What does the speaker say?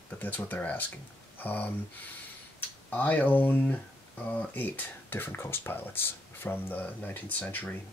But that's what they're asking. I own 8 different Coast Pilots from the 19th century.